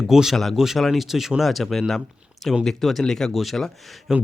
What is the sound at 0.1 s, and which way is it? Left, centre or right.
Speech, centre.